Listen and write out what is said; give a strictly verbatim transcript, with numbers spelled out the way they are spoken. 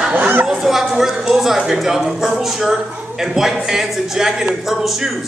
You also have to wear the clothes I picked out, a purple shirt and white pants and jacket and purple shoes.